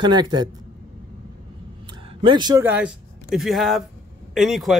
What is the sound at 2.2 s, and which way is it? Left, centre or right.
A man's voice, centre.